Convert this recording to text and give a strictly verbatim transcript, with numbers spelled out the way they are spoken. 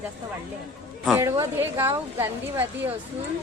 जास्त वाढले आहे. केळवद हे गाव गांधीवादी असून.